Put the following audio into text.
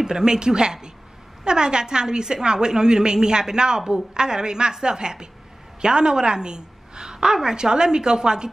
People to make you happy. Nobody got time to be sitting around waiting on you to make me happy. No, boo. I gotta make myself happy. Y'all know what I mean. All right, y'all. Let me go before I get